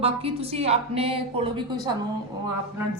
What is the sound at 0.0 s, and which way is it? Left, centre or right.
A woman's voice, centre.